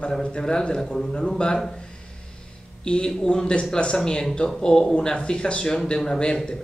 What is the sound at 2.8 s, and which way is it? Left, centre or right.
A man's voice, left.